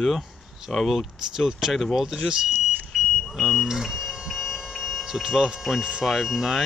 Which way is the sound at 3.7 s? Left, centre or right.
Centre.